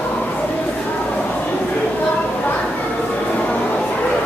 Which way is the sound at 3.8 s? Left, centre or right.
Centre.